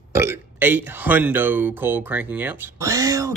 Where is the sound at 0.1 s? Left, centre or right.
Centre.